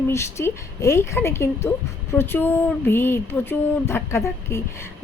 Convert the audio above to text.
মিষ্টি। এইখানে কিন্তু প্রচুর ভিড়, প্রচুর ধাক্কাধাক্কি।